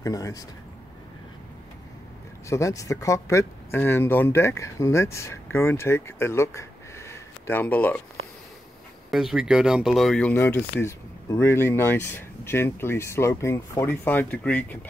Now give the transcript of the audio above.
Organized. So that's the cockpit, and on deck, let's go and take a look down below. As we go down below, you'll notice these really nice, gently sloping 45-degree